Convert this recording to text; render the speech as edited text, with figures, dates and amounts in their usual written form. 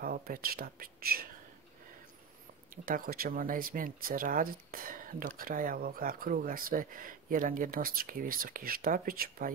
Pa opet štapić. Tako ćemo na izmjenice radit do kraja ovoga kruga sve jedan jednostruki visoki štapić, pa.